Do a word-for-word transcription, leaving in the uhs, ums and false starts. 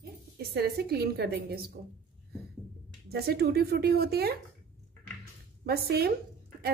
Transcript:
इस तरह से क्लीन कर देंगे इसको, जैसे टूटी फ्रूटी होती है बस सेम।